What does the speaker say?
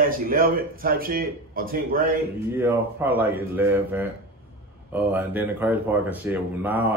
11 type shit or 10th grade? Yeah, probably like 11. And then the crazy part, cause shit, now.